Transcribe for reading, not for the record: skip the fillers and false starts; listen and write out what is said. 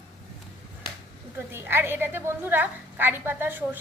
দুটোতেই। আর এটাতে বন্ধুরা কারি পাতা, সর্ষে।